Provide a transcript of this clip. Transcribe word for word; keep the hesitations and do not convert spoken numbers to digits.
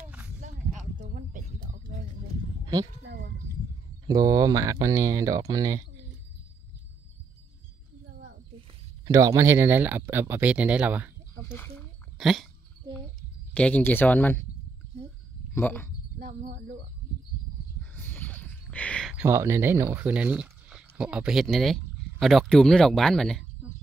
เอาตัวมันเป็นดอกเลย หึ เราอะ บ่หมากมันแน่ดอกมันแน่ เราเอาติ ดอกมันเฮ็ดได้ล่ะเอาเอาเอาไปเฮ็ดได้ล่ะวะ เอาไปแก้ ฮะ แก้ แกกินเกสรมันบ่ น้ำหอดลวก เว้าในได้เนาะคือแนวนี้เอาไปเฮ็ดในได้เอาดอกจูมหรือดอกบานบัดนี้